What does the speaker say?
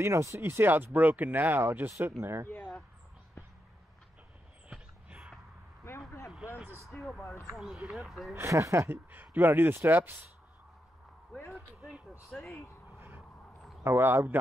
You know, you see how it's broken now, just sitting there. Yeah. Man, we're gonna have buns of steel by the time we get up there. Do you want to do the steps? Well, if you think they're safe. Oh, well,